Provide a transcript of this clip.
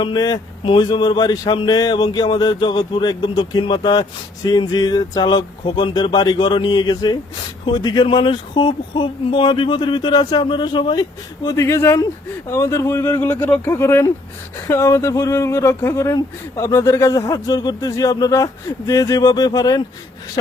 সামনে, মহিজমের বাড়ির সামনে এবং কি আমাদের জগৎপুর একদম দক্ষিণ মাথা সিএনজি চালক খোকনদের বাড়ি ঘরও নিয়ে গেছে। ওইদিকের মানুষ খুব খুব মহা বিপদের ভিতরে আছে। আপনারা সবাই ওদিকে যান, আমাদের পরিবারগুলোকে রক্ষা করেন, আমাদের পরিবারগুলোকে রক্ষা করেন। আপনাদের কাছে হাত জোর করতেছি, আপনারা যে যেভাবে পারেন।